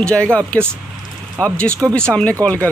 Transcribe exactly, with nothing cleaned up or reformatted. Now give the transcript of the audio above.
जाएगा आपके, आप जिसको भी सामने कॉल कर।